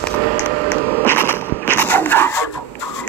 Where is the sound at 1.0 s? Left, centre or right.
Left.